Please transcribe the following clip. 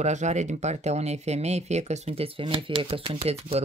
Încurajare din partea unei femei, fie că sunteți femei, fie că sunteți bărbați.